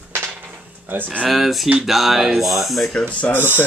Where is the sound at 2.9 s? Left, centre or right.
Left.